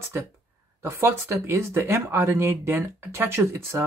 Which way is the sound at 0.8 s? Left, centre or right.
Right.